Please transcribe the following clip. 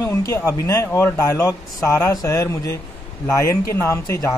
उनके अभिनय और डायलॉग सारा शहर मुझे लायन के नाम से।